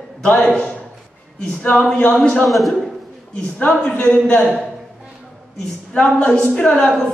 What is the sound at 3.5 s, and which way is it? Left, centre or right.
Speech, centre.